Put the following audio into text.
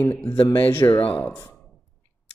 The measure of.